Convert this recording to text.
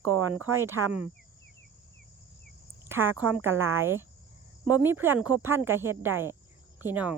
ก่อนค่อยทำ ค่าคอมก็หลาย บ่มีเพื่อนคบพันก็เฮ็ดได้พี่น้อง